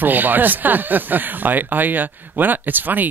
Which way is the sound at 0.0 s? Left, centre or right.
Right.